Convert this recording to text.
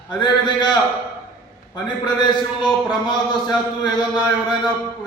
అదేవిధంగా పని ప్రదేశంలో ప్రమాదవశాత్తు ఏదన్నా ఎవరైనా.